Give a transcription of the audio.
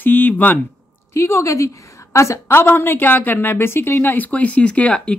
C1, ठीक हो गया जी। अच्छा, अब हमने क्या करना है, बेसिकली ना इसको इस चीज के